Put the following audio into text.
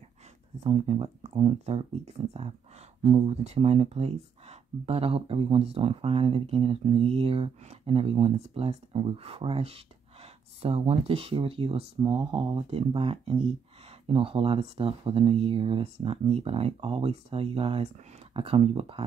It's only been, what, going on the third week since I've moved into my new place. But I hope everyone is doing fine in the beginning of the new year and everyone is blessed and refreshed. So I wanted to share with you a small haul. I didn't buy any, a whole lot of stuff for the new year. That's not me, but I always tell you guys I come to you with